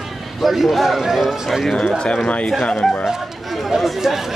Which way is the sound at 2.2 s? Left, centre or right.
Left.